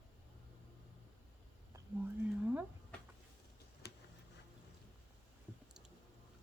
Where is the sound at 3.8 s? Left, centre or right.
Left.